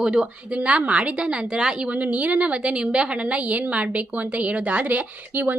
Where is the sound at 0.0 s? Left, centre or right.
Centre.